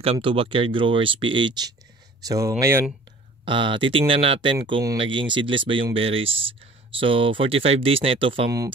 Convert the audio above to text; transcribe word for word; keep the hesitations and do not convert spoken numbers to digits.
Welcome to Backyard Growers P H. So ngayon, uh, titingnan natin kung naging seedless ba yung berries. So forty-five days na ito from,